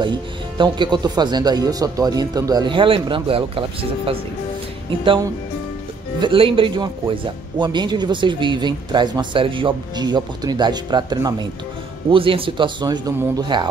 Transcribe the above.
Aí. Então, o que que eu estou fazendo aí? Eu só estou orientando ela e relembrando ela o que ela precisa fazer. Então, lembrem de uma coisa: o ambiente onde vocês vivem traz uma série de oportunidades para treinamento. Usem as situações do mundo real.